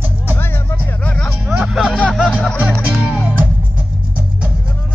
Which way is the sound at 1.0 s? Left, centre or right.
Centre.